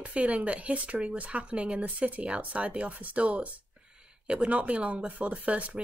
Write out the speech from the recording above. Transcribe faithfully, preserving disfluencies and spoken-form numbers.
Feeling that history was happening in the city outside the office doors. It would not be long before the first.